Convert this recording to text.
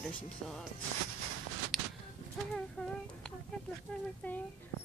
There's some socks. Everything.